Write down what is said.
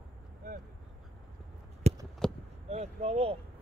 Evet. Evet, bravo.